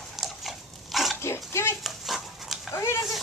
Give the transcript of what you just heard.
Give me. Over here, Desert.